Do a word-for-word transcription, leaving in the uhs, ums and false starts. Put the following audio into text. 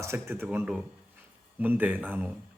ಆಸಕ್ತಿ ತಗೊಂಡು ಮುಂದೆ ನಾನು.